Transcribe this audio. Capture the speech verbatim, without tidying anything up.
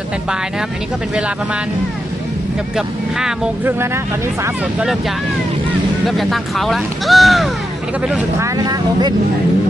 Standby นะครับ อันนี้ก็เป็นเวลาประมาณ เกือบเกือบห้าโมงครึ่งแล้วนะ ตอนนี้ฟ้าฝนก็เริ่มจะ เริ่มจะตั้งเขาแล้ว อันนี้ก็เป็นรุ่นสุดท้ายแล้วนะ open.